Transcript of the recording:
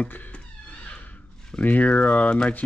In here,